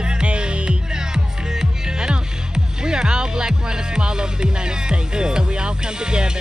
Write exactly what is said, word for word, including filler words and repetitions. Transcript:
A, I don't, we are all black runners from all over the United States. Yeah. So we all come together.